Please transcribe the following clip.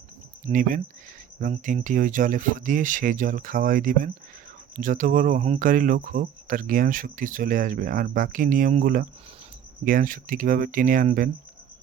নেবেন এবং তিনটি ওই জলে ফু দিয়ে সেই জল খাওয়াই দিবেন। যত বড় অহংকারী লোক হোক তার জ্ঞান শক্তি চলে আসবে। আর বাকি নিয়মগুলো, জ্ঞান শক্তি কীভাবে টেনে আনবেন।